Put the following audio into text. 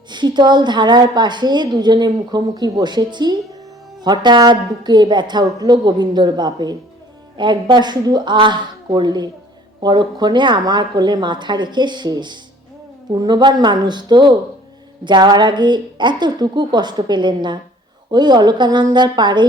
শীতল ধারার পাশে দুজনে মুখোমুখি বসেছি, হঠাৎ বুকে ব্যথা উঠল গোবিন্দর বাপের। একবার শুধু আহ করলে, পরক্ষণে আমার কোলে মাথা রেখে শেষ। পুণ্যবান মানুষ তো, যাওয়ার আগে এতটুকু কষ্ট পেলেন না। ওই অলকানন্দার পাড়ে।